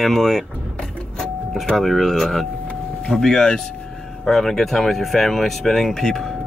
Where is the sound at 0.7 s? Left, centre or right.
Left.